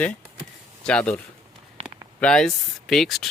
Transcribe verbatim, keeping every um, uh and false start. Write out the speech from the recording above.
চাদর। Price fixed.